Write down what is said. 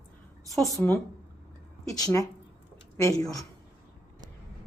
Sosumun içine veriyorum.